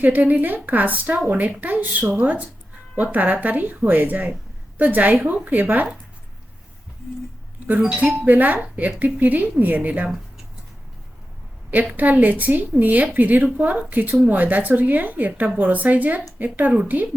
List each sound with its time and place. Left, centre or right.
0.0 s a woman's voice: right
7.9 s a woman's voice: right
11.9 s a woman's voice: right